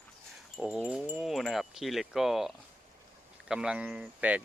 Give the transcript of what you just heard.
โอ้โหนะครับขี้เหล็กก็ กำลังแตก